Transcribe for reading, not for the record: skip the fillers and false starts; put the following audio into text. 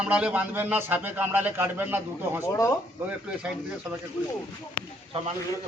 কামড়ালে বাঁধবেন না, সাপে কামড়ালে কাটবেন না, দুটো হসপিটাল। একটু এই সাইড দিয়ে সবাইকে ঘুরে সব মানুষগুলোকে।